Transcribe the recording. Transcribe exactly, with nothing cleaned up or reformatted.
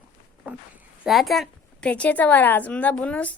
Zaten peçete var ağzımda. Bunu.